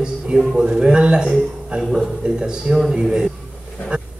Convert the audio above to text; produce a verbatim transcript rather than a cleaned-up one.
Tiempo de ver las alguna tentación y.